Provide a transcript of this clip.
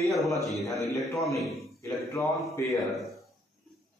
होना चाहिए, ध्यान, इलेक्ट्रॉन नहीं, इलेक्ट्रॉन पेयर।